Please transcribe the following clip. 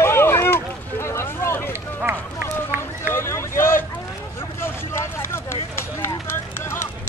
Here we go, Sheila. Let's go, kid.